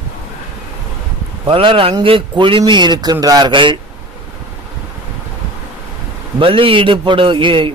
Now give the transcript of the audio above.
பலர் அங்கு குழுமி இருக்கின்றார்கள். பலி.